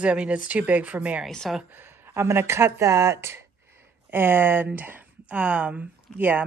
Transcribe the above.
I mean, it's too big for Mary. So I'm going to cut that and yeah,